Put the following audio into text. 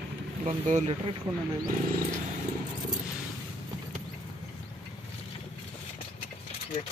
ಒಂದು ಲೀಟ್ರ್ ಇಟ್ಕೊಂಡ.